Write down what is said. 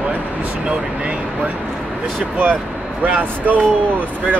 Boy, you should know the name, boy. It's your boy Roscoe, straight up.